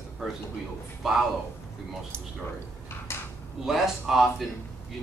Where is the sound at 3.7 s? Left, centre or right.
Centre.